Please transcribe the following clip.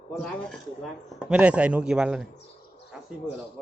บ่ล้างแล้ว สูบล้าง ไม่ได้ใส่หนูกี่วันแล้วเนี่ย 3-4 มื้อแล้ว